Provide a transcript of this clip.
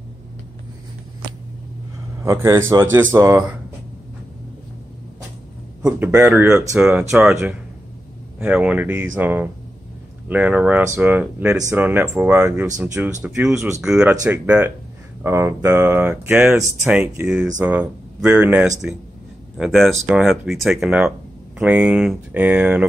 Okay, so I just hooked the battery up to a charger. I had one of these laying around, so I let it sit on that for a while, give it some juice. The fuse was good. I checked that. The gas tank is very nasty. And that's gonna have to be taken out, cleaned, and of